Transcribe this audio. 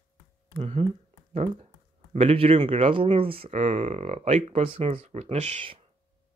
Біліп жүремін, жазылыңыз, лайк басыңыз, өтініш.